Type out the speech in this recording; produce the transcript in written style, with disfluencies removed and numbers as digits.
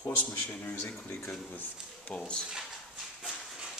Horse machinery is equally good with bulls.